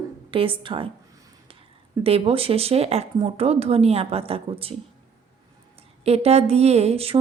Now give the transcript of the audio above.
Test হয়। দেব শেষে এক মুঠো ধনিয়া পাতা কুচি। এটা দিয়ে।